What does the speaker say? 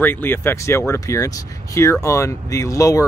Greatly affects the outward appearance. Here on the lower